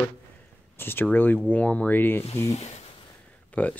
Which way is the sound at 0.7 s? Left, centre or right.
Left.